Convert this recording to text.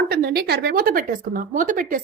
ఉంటుందండి. కరివేపాకు మూత పెట్టేసుకుందాం. మూత పెట్టేసి.